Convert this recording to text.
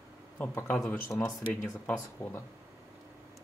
Он показывает, что у нас средний запас хода.